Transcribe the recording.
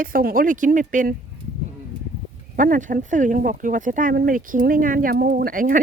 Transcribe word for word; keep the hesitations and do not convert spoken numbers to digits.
ส่งโอเลยกินไม่เป็น วันนั้นฉันซื้อยังบอกอยู่ว่าเสียดายมันไม่ได้ขิงในงานยาโมนะไองาน